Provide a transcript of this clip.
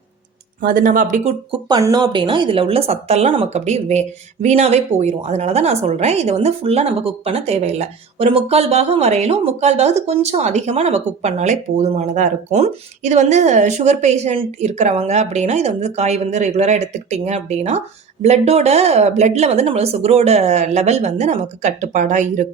அது நம்ம அப்படி குக் பண்ணோம் அப்படின்னா இதில் உள்ள சத்தெல்லாம் நமக்கு அப்படியே வீணாவே போயிடும். அதனால தான் நான் சொல்கிறேன், இதை வந்து ஃபுல்லாக நம்ம குக் பண்ண தேவையில்லை. ஒரு முக்கால் பாகம் வரையிலும், முக்கால் பாகத்துக்கு கொஞ்சம் அதிகமாக நம்ம குக் பண்ணாலே போதுமானதாக இருக்கும். இது வந்து சுகர் பேஷண்ட் இருக்கிறவங்க அப்படின்னா இதை வந்து காய் வந்து ரெகுலராக எடுத்துக்கிட்டிங்க அப்படின்னா பிளட்டில் வந்து நம்மளோட சுகரோட லெவல் வந்து நமக்கு கட்டுப்பாடாக இருக்கும்.